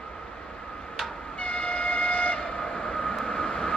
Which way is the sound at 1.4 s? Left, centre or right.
Left.